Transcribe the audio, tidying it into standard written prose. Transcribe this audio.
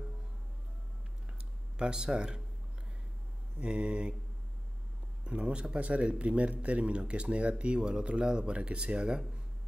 Vamos a pasar el primer término, que es negativo, al otro lado para que se haga.